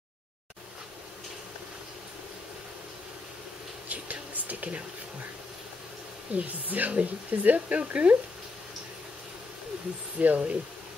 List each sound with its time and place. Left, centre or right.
3.9 s a sound: right
6.3 s a woman's voice: right
10.1 s a woman's voice: right